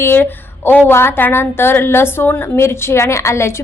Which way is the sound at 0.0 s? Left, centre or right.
Left.